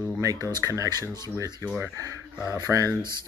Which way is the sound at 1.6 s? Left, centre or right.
Right.